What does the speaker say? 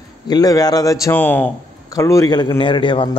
இல்லை வேறு ஏதாச்சும் கல்லூரிகளுக்கு நேரடியாக வந்தால்.